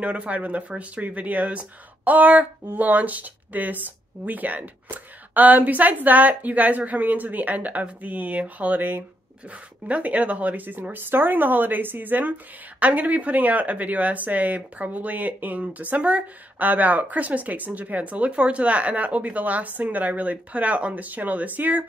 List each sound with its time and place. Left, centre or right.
0.0 s a woman's voice: right
9.8 s a woman's voice: right